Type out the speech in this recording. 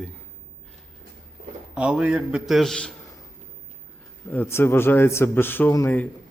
Але якби теж це вважається безшовний.